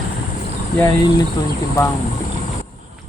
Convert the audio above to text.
Ya, yun ito yung timbang.